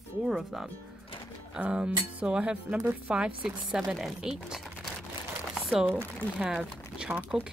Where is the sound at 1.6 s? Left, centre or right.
Right.